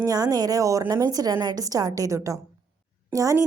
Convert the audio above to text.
ഞാൻ നേരെ ഓർണമെൻറ്റ്സ് ഇടാനായിട്ട് സ്റ്റാർട്ട് ചെയ്തു കേട്ടോ. ഞാൻ ഈ